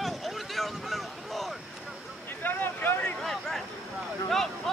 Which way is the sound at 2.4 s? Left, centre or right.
Left.